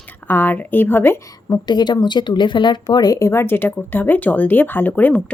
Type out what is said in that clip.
আর এইভাবে মুখ থেকে এটা মুছে তুলে ফেলার পরে এবার যেটা করতে হবে, জল দিয়ে ভালো করে মুখটা।